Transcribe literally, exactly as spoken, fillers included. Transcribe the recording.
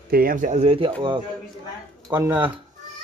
Thì em sẽ giới thiệu con.